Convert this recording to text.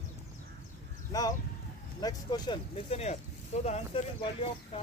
Now, next question. Listen here. So the answer is value of.